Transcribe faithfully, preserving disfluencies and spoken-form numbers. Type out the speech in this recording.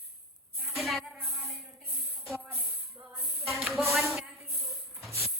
గాంధీనగర్ రావాలి, రొట్టెలు తీసుకుపోవాలి. భవన్ క్యాంటీన్.